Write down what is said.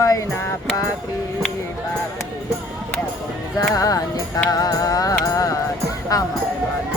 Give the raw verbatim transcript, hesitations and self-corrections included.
না পাখি পাখি এখন জানি কার আমার।